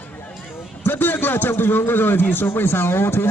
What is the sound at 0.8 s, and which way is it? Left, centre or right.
A man's voice, left.